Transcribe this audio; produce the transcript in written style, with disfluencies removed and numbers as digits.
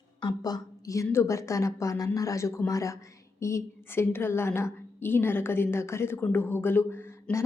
ಅಪ್ಪ, ಎಂದು ಬರ್ತಾನಪ್ಪ ನನ್ನ ರಾಜಕುಮಾರ ಈ ಸಿಂಡ್ರಲ್ಲಾನ ಈ ನರಕದಿಂದ ಕರೆದುಕೊಂಡು ಹೋಗಲು?